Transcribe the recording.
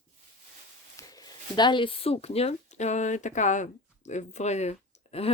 Далі сукня, така в